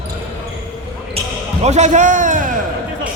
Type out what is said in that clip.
러시아세!